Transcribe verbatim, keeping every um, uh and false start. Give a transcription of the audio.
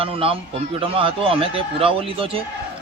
નામ કોમ્પ્યુટરમાં હતું, અમે તે પુરાવો લીધો છે.